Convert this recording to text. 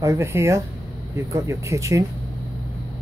Over here you've got your kitchen.